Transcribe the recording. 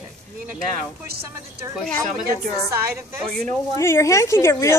Nina, can you push some of the dirt up Push some of the dirt. against the side of this? Oh, you know what? Yeah, your hand can get really.